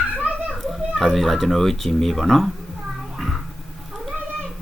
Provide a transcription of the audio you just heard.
ဒါဆိုရင်ဒါကျွန်တော်တို့ Gmail ပေါ့နော်။